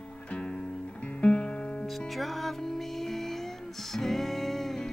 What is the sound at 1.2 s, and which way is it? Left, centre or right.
Music, left.